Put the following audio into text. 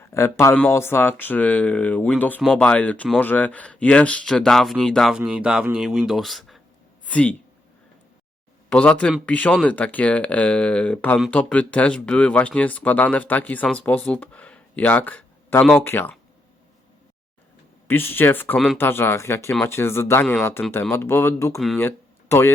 Palmosa, czy Windows Mobile, czy może jeszcze dawniej, dawniej, dawniej Windows C. Poza tym pisiony takie palmtopy też były właśnie składane w taki sam sposób jak ta Nokia. Piszcie w komentarzach, jakie macie zdanie na ten temat, bo według mnie to jest